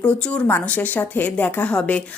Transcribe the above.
প্রচুর মানুষের সাথে দেখা হবে।